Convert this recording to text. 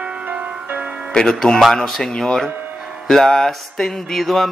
Pero tu mano, Señor, la has tendido a